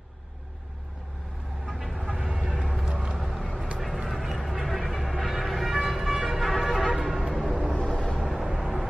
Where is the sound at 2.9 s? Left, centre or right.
Right.